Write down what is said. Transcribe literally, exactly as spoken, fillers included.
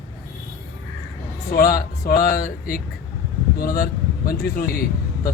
सोळा सोळा एक दोन हजार पंचवीस रोजी.